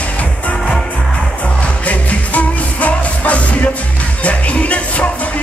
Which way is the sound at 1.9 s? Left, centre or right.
Left.